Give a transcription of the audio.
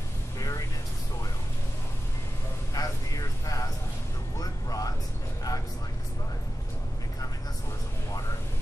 buried in the soil. As the years pass, the wood rots and acts like a sponge, becoming a source of water.